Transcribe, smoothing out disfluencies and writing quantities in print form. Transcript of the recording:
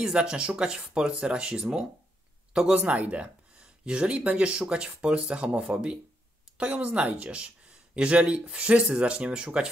Zacznę szukać w Polsce rasizmu, to go znajdę. Jeżeli będziesz szukać w Polsce homofobii, to ją znajdziesz. Jeżeli wszyscy zaczniemy szukać